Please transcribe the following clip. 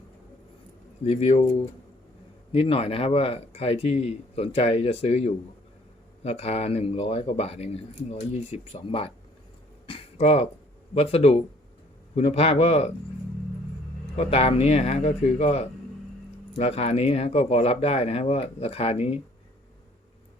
รีวิว นิดหน่อยนะครับว่าใครที่สนใจจะซื้ออยู่ ราคา100กว่าบาทเองนะ122 บาท ก็วัสดุ คุณภาพ ก็ตามนี้ฮะก็คือก็ ราคานี้ฮะก็พอรับได้นะฮะว่าราคานี้